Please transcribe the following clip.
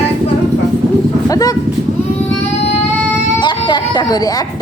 একটা একটা করে একটা।